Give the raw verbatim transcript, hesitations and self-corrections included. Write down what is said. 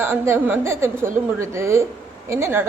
அந்த மந்திரத்தை சொல்லும் பொழுது என்ன நட.